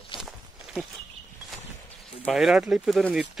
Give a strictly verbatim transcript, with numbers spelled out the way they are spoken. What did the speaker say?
വയനാട്ടിൽ ഇപ്പൊ ഇതൊരു നിത്യ.